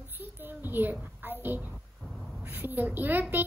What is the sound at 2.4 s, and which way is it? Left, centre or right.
A child's voice, right.